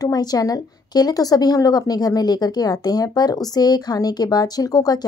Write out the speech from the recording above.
To my channel. केले तो सभी हम लोग अपने घर में लेकर के आते हैं, पर उसे खाने के बाद छिलकों का क्या।